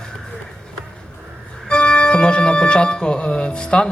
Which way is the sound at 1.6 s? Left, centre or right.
Centre.